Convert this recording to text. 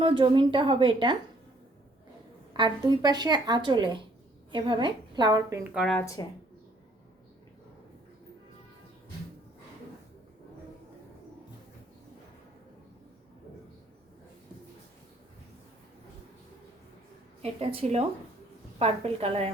জমিনটা হবে এটা, আর দুই পাশে আঁচলে এভাবে ফ্লাওয়ার প্রিন্ট করা আছে। এটা ছিল পার্পেল কালারের।